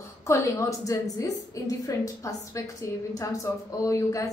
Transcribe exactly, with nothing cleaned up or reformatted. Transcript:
Calling out Gen Zs in different perspective in terms of, oh, you guys.